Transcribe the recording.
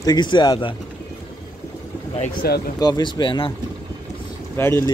तो किससे आया था? बाइक से आता। ऑफिस पे है ना, बैठ जल्दी।